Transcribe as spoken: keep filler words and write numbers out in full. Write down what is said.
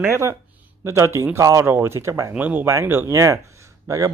Á, nó cho chuyển co rồi thì các bạn mới mua bán được nha. Đó, các.